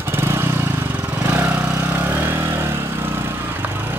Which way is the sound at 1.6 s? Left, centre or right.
Right.